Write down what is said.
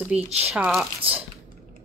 To be chopped.